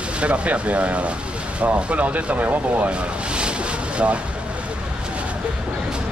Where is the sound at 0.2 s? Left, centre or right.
Right.